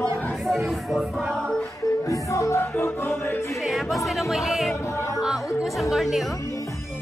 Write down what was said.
यहाँ बसेर मैले उद्घोषण गर्ने हो।